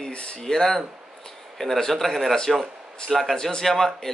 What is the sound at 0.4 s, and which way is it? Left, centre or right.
A man's voice, centre.